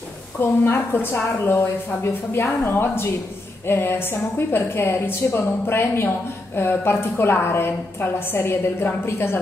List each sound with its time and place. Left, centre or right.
0.4 s a woman's voice: left